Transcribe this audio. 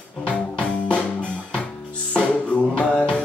Sobre o mar.